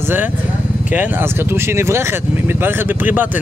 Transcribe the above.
הזה, כן? אז כתוב שהיא נברכת, מתברכת בפרי בטן.